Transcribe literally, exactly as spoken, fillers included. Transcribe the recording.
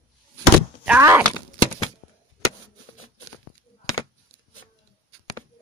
Ah!